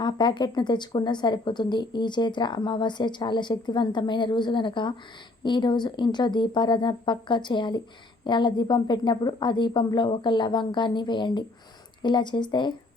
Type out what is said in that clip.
ఆ ప్యాకెట్ను తెచ్చుకున్న సరిపోతుంది. ఈ చైత్ర అమావాస్య చాలా శక్తివంతమైన రోజు కనుక ఈరోజు ఇంట్లో దీపారాధన పక్కా చేయాలి. అలా దీపం పెట్టినప్పుడు ఆ దీపంలో ఒక లవంగాన్ని వేయండి. ఇలా చేస్తే.